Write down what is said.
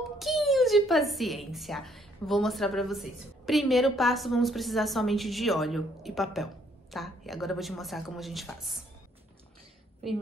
Pouquinho de paciência. Vou mostrar pra vocês. Primeiro passo, vamos precisar somente de óleo e papel, tá? E agora eu vou te mostrar como a gente faz.